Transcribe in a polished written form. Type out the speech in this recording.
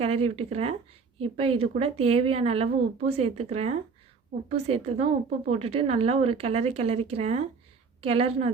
கிளறி விட்டுக்கிறேன். இப்போ இது கூட தேவையான அளவு உப்பு சேர்த்துக்கிறேன். உப்பு சேர்த்ததும் உப்பு போட்டுட்டு நல்லா ஒரு கிளறி கிளறிக்கிறேன். கிளறினதும்.